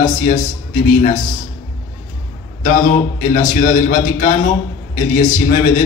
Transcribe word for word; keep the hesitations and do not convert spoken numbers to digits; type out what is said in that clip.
Gracias divinas. Dado en la Ciudad del Vaticano el diecinueve de